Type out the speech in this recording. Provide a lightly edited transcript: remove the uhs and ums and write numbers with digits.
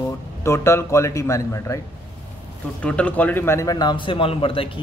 Total quality management, right. तो total quality management नाम से मालूम पड़ता है कि।